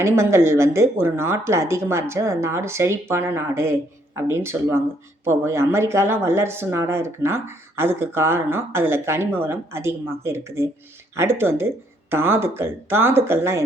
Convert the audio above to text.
கனிமங்கள் வந்து ஒரு நாட்டில் அதிகமாக இருந்துச்சுன்னா அந்த நாடு செழிப்பான நாடு அப்படின்னு சொல்லுவாங்க. இப்போ அமெரிக்காலாம் வல்லரசு நாடாக இருக்குன்னா அதுக்கு காரணம் அதில் கனிம வளம் அதிகமாக இருக்குது. அடுத்து வந்து தாதுக்கள். தாதுக்கள்னால்.